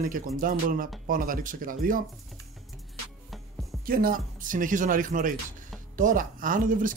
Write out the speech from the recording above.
Είναι και κοντά, μπορώ να πάω να τα ρίξω και τα δύο και να συνεχίζω να ρίχνω rage. Τώρα, αν δεν βρίσκεται